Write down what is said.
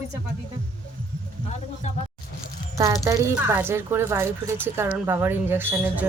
তাড়াতাড়ি বাজার করে বাড়ি ফিরেছি, কারণ বাবার ইঞ্জেকশনের জন্য।